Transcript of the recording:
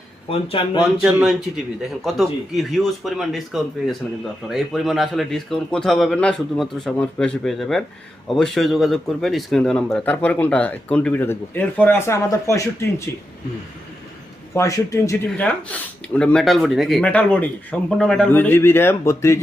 55। 55 inch TV দেখেন কত কি হিউজ পরিমাণ ডিসকাউন্ট পেয়ে গেছেন কিন্তু আপনারা। এই পরিমাণ আসলে ডিসকাউন্ট কোথাও পাবেন না, শুধুমাত্র সমাজ প্রাইসে পেয়ে যাবেন। অবশ্যই যোগাযোগ করবেন স্ক্রিনে দেওয়া নাম্বারে। তারপরে কোন টিভিটা দেখবো? এরপরে আছে আমাদের 65 ইঞ্চি, 65 ইঞ্চি টিভিটা। ওটা মেটাল বডি নাকি? মেটাল বডি, সম্পূর্ণ metal body. 2 GB RAM, 32।